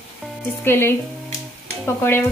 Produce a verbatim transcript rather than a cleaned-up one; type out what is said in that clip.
इसके लिए पकौड़े।